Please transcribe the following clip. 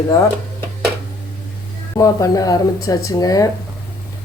தான் உப்புமா பண்ண ஆரம்பிச்சாச்சுங்க.